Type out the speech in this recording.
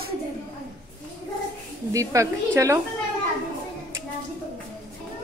दीपक चलो।